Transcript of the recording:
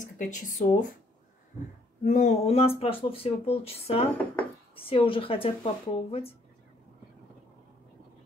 Несколько часов. Но у нас прошло всего полчаса. Все уже хотят попробовать.